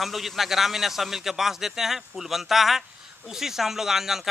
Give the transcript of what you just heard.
हम लोग जितना ग्रामीण है सब मिलकर बांस देते हैं, पुल बनता है, उसी से हम लोग आन जान।